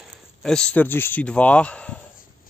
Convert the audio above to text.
S42.